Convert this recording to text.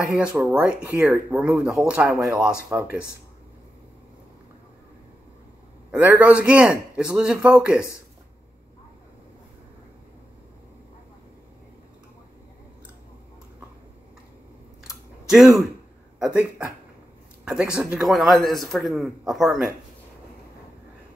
My hands were right here. We're moving the whole time when it lost focus. And there it goes again. It's losing focus. Dude, I think something's going on in this freaking apartment.